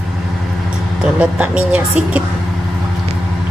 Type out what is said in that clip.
Kita letak minyak sikit.